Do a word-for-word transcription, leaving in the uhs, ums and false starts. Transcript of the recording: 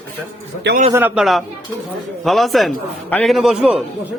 কেমন আছেন আপনারা? ভালো আছেন? আমি এখানে বসবো?